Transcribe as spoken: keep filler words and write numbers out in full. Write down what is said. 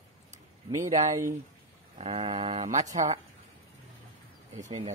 Midai, uh, matcha. It means.